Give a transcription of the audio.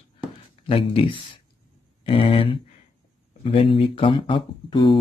like this, and when we come up to